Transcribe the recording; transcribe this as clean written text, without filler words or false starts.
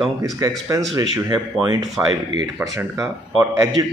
हूँ कि इसका एक्सपेंस रेशियो है 0.58% का और एग्जिट।